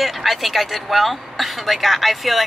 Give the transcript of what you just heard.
I think I did well. Like, I feel like